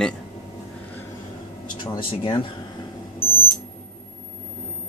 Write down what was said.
Let's try this again.